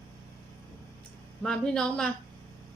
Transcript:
มาพี่น้องมา